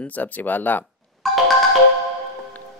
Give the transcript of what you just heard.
ጸብጺባ ኣላ።